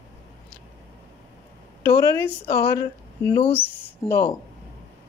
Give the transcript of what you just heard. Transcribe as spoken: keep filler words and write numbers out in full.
Terrorists are loose now.